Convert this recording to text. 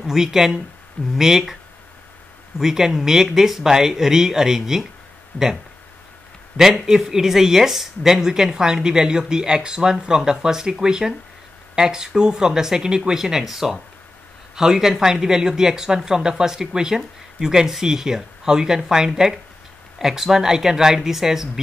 We can make this by rearranging them. Then if it is a yes, then we can find the value of the x1 from the first equation, x2 from the second equation, and so on. How you can find the value of the x1 from the first equation? You can see here how you can find that. X1, I can write this as.